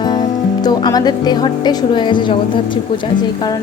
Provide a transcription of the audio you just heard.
তো আমাদের তেহট্টে শুরু হয়ে গেছে জগদ্ধাত্রী পূজা, যেই কারণে।